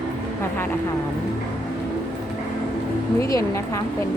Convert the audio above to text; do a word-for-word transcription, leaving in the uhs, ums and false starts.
มาทานอาหาร มื้อเย็นนะคะเป็น